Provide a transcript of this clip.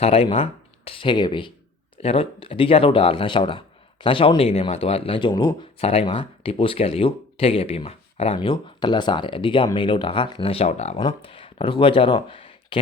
စာတိုက်မှာထည့်ခဲ့ပေး။အဲ့တော့အဓိကလုပ်တာလမ်းလျှောက်တာလမ်းလျှောက်နေနေမှာသူကလမ်းကြုံလို့စာတိုက်မှာဒီ postcard လေးကိုထည့်ခဲ့ပေးမှာ။အဲ့ဒါမျိုးတလက်စတယ်အဓိက main လုပ်တာကလမ်းလျှောက်တာပေါ့နော်နောက်တစ်ခုကကြတော့